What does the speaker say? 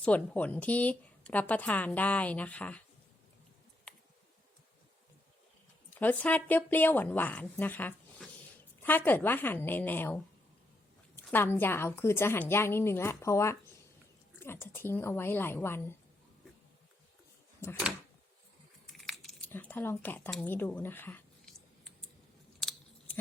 ส่วนผลที่รับประทานได้นะคะ รสชาติเปรี้ยวๆหวานๆนะคะ ถ้าเกิดว่าหั่นในแนว ตามยาวคือจะหั่นยากนิดนึงแล้วเพราะว่า อาจจะทิ้งเอาไว้หลายวัน นะคะ ถ้าลองแกะตามนี้ดูนะคะ